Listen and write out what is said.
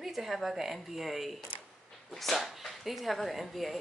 Need to have like an NBA. Oops, sorry. They need to have like an NBA.